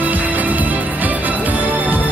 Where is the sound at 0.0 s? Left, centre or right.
Right.